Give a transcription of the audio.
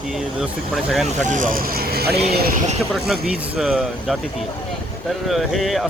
की व्यवस्थितपणे सगळ्यांसाठी व्हावं. आणि मुख्य प्रश्न वीज जाते ती, तर हे.